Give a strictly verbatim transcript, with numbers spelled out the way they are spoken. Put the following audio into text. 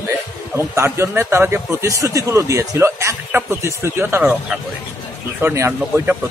এবং তার জন্য তারা যে প্রতিশ্রুতিগুলো দিয়েছিল, একটা প্রতিশ্রুতিও তারা রক্ষা করেনি। দুশো নিরানব্বইটা।